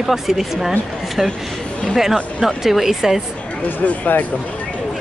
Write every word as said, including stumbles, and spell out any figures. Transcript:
Bossy, this man, so you better not, not do what he says. There's a little flag on.